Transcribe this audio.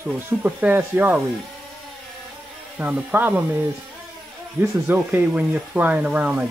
So a super fast yaw rate. Now the problem is, this is okay when you're flying around like